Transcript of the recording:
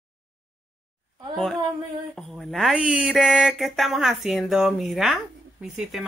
Hola, mami. Hola, Ire. ¿Qué estamos haciendo? Mira, mi sistema.